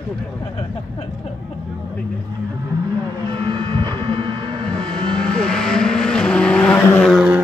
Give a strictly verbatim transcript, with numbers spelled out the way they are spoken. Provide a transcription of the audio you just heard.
(no speech)